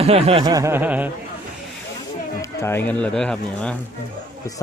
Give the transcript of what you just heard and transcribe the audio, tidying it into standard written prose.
จ่ายเงินเลยเด้อครับเนี่ยมา